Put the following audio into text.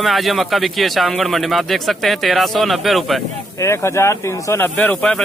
में आज ये मक्का बिकी है शामगढ़ मंडी में, आप देख सकते हैं 1390 रुपए, 1390 रुपए।